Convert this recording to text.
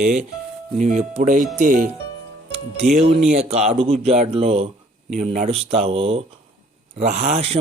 నువ్వు ఎప్పుడైతే దేవుని యొక్క అడుగుజాడలో నీవు నడుస్తావో, రహస్యం.